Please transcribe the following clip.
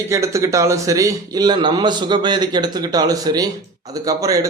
எடுத்துக்கிட்டாலும் சரி, இல்லை நம்ம சுகபேதிக்கு எடுத்துக்கிட்டாலும் சரி, அதுக்கப்புறம்.